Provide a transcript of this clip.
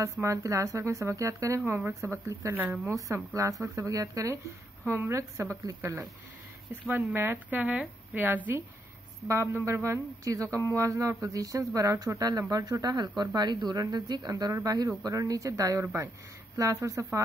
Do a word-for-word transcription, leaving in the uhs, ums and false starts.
आसमान class work में सबक याद करें, होमवर्क सबक लिख कर लाएं। मौसम क्लास वर्क सबक याद करें, होमवर्क सबक लिख कर लाएं। इसके बाद मैथ का है रियाजी, बाब नंबर वन, चीज़ों का मुवाजना और पोजीशंस, बड़ा और छोटा, लंबा और छोटा, हल्का और भारी, दूर और नज़दीक, अंदर और बाहर, ऊपर और नीचे, दाएं और बाएं। क्लास वर्क सफ़ा।